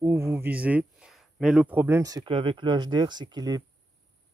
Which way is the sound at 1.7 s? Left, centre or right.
Right.